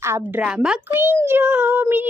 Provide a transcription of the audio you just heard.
आप drama queen जो हो मेरी।